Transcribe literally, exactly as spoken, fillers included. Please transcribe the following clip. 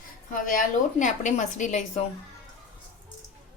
હવે આ લોટને આપણે મસળી લઈશું.